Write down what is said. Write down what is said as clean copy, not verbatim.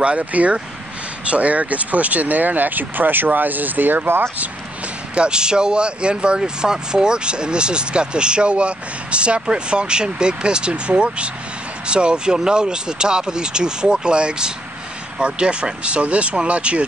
Right up here, so air gets pushed in there and actually pressurizes the airbox. Got Showa inverted front forks, and this has got the Showa separate function big piston forks. So if you'll notice, the top of these two fork legs are different. So this one lets you